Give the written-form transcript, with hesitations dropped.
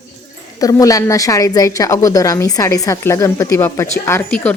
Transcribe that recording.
तर मुलांना शाळेत जायच्या अगोदर आम्ही 7:30ला गणपती बाप्पाची आरती करतो.